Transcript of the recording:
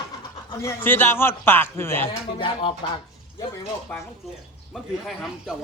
ฉีดดากฮอดปากพี่แม่ ฉีดดากออกปาก อย่าไปว่าปากมันสุกมันถือไข่หำเจ้า